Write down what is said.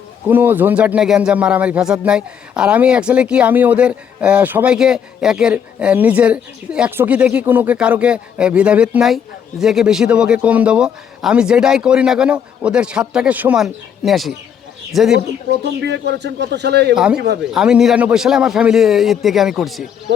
কোনো ঝঞ্ঝাট নাই, গ্যাঞ্জাম, মারামারি, ফ্যাসাদ নাই। আর আমি অ্যাকচুয়ালি কি, আমি ওদের সবাইকে একের নিজের এক চোখই দেখি, কোনোকে কারোকে ভেদাভেদ নাই যে একে বেশি দেবো কে কম দেবো। আমি যেটাই করি না কেন ওদের সাতটাকে সমান নিয়ে আসি। যদি প্রথম বিয়ে করেছেন কত সালে এবং কিভাবে? আমি 99 সালে আমার ফ্যামিলি থেকে আমি করছি।